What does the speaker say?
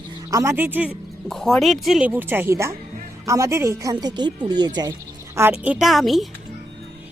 আমাদের যে ঘরের যে লেবুর চাহিদা আমাদের এইখান থেকেই পুড়িয়ে যায়। আর এটা আমি